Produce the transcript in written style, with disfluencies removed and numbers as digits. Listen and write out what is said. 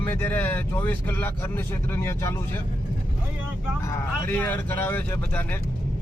ગમે ત્યારે 24 કલાક અન્ન ક્ષેત્ર ચાલુ છે. હા, હરિહર કરાવે છે બધાને.